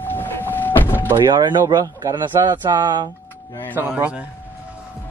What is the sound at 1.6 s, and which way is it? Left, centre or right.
Speech, right.